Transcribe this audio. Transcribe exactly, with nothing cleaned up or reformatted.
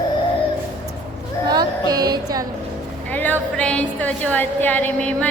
Okay, ચાલો. Hello friends, તો જો અત્યારે મહેમાન.